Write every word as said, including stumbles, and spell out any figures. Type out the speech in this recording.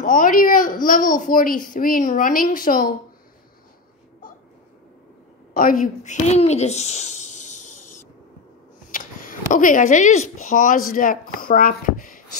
Already level forty-three and running, so are you kidding me? This. Okay, guys, I just paused that crap.